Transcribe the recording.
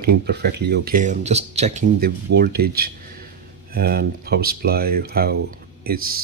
Working perfectly okay. I'm just checking the voltage and power supply, how it's.